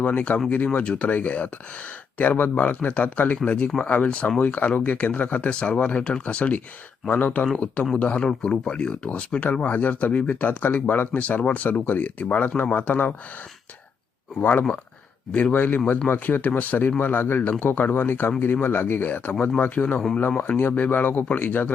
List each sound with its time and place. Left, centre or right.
0.0 s speech: left
7.1 s speech: left
7.5 s speech: left
9.6 s speech: left
10.4 s speech: left
15.5 s speech: left